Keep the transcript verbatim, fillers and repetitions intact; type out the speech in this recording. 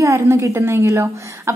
ആയിരുന്നു കിട്ടുന്നെങ്കിലോ?